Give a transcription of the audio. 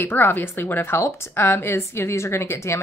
Paper obviously would have helped, is, you know, these are going to get damaged.